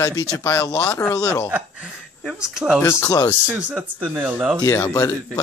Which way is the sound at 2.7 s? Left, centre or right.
Left.